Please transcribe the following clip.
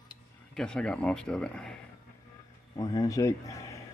I guess I got most of it. One handshake.